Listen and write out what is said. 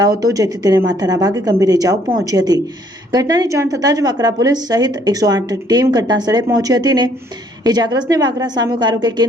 હતો, જેથી તેને માથાના ભાગે ગંભીર ઇજાઓ પહોંચી હતી. ઘટનાની જાણ થતાં જ વાગરા પોલીસ સહિત 108 ટીમ ઘટના સ્થળે પહોંચી હતી અને ઇજાગ્રસ્તને વાગરા સામૂહિક આરોગ્ય કેન્દ્ર.